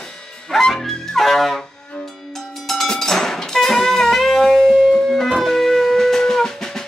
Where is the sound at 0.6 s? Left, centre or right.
Centre.